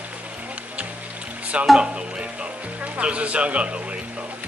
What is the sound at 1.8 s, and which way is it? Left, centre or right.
Speech, centre.